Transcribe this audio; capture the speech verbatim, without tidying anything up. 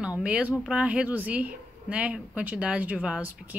Não, mesmo para reduzir, né, quantidade de vasos pequenos.